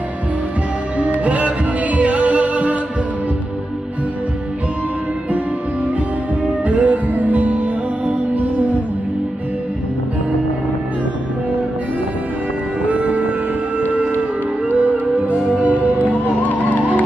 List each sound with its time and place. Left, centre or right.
1.2 s music: right
6.6 s music: right
12.8 s music: right
14.8 s music: right
16.4 s music: left